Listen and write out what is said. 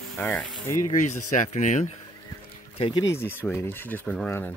All right, 80 degrees this afternoon. Take it easy, sweetie. She's just been running.